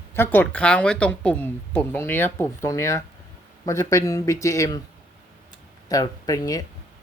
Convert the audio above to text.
ถ้ากดค้างไว้ตรงปุ่มตรงนี้นะปุ่มตรงนี้นะ มันจะเป็น BGM แต่เป็นงี้